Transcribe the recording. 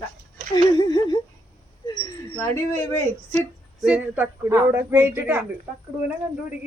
Wait, sit, sit. Thakkudu അവിടെ Wait ട്ടാ. തക്കുടുവിനെ കണ്ടുപിടിക്കും.